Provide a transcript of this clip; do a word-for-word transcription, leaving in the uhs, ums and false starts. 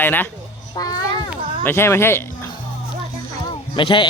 นะ ปลา ไม่ใช่ไม่ใช่ ไม่ใช่。